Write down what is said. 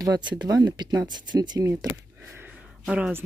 22 на 15 сантиметров. Разные.